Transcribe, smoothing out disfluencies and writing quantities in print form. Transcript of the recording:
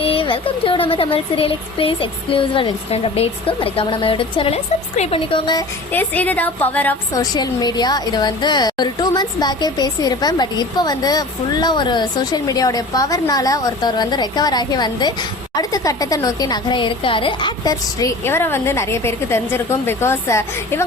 Welcome to நம்ம Tamil serial express. Exclusive and instant அப்டேட்ஸ்க்கு மறக்காம நம்ம யூடியூப் சேனலை சப்ஸ்கிரைப் பண்ணிக்கோங்க. எஸ், இதுதான் power of social media. இது வந்து ஒரு 2 மந்த்ஸ் பேக்கே பேசியிருப்பேன். பட் இப்போ வந்து ஃபுல்லாக ஒரு சோஷியல் மீடியாவுடைய பவர்னால ஒருத்தர் வந்து ரெக்கவர் ஆகி வந்து அடுத்த கட்டத்தை நோக்கி நகர இருக்காரு. ஆக்டர் ஸ்ரீ. இவரை வந்து நிறைய பேருக்கு தெரிஞ்சிருக்கும். Because இவங்க